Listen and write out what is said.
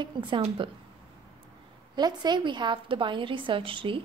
Example. Let's say we have the binary search tree.